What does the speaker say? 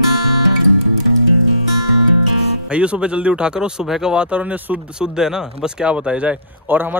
भाई सुबह जल्दी उठा करो, सुबह का वातावरण शुद्ध शुद्ध है ना, बस क्या बताया जाए। और हमारा।